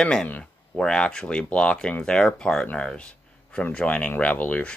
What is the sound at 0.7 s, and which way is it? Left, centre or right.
Speech, centre.